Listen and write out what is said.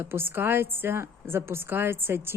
Запускається.